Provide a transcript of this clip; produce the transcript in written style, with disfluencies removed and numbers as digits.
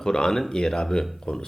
Kur'an'ın irabı konusu.